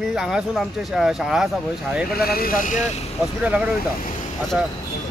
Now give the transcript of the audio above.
हांगासून आमचे शाळा आसा पळय, शाळे कडल्यान आमी सारके हॉस्पिटला कडेन वयता आतां.